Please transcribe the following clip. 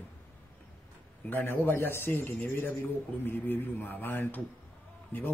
Nga nabo balya ssente ne beerabira okulumirirwa ebiruma abantu. Ne.